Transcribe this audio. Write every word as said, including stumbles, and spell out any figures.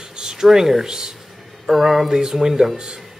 stringers around these windows.